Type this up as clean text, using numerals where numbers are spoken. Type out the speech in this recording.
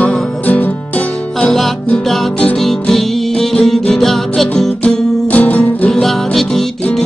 A la da dee dee dee dee da da doo doo la dee dee dee.